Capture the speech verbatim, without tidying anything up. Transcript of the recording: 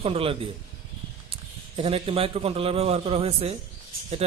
Controller দিয়ে। এখানে একটি মাইক্রো কন্ট্রোলার ব্যবহার করা হয়েছে। এটা।